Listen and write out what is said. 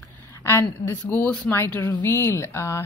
And this ghost might reveal